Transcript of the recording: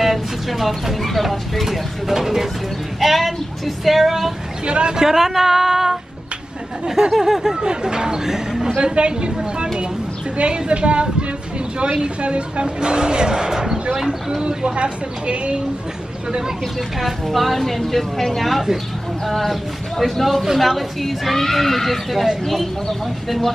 And sister-in-law coming from Australia, so they'll be here soon. And to Sarah, kia orana. Kia orana! But thank you for coming. Today is about just enjoying each other's company and enjoying food. We'll have some games so that we can just have fun and just hang out. There's no formalities or anything. We're just gonna eat, then we'll